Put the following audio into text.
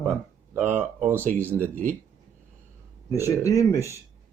Daha 18'inde değil. Reşit değilmiş.